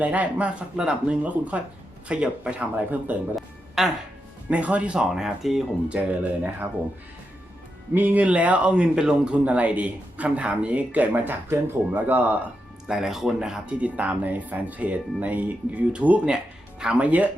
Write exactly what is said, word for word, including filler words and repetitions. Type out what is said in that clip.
รายได้มากสักระดับหนึ่งแล้วคุณค่อยขยับไปทำอะไรเพิ่มเติมก็ได้อ่ะในข้อที่สองนะครับที่ผมเจอเลยนะครับผม มีเงินแล้วเอาเงินไปลงทุนอะไรดีคำถามนี้เกิดมาจากเพื่อนผมแล้วก็หลาย ๆ คนนะครับที่ติดตามในแฟนเพจใน YouTube เนี่ยถามมาเยอะ